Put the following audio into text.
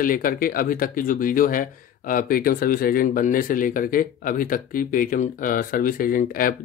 लेकर के अभी तक की जो वीडियो है Paytm service agent बनने से लेकर के अभी तक की Paytm service agent app.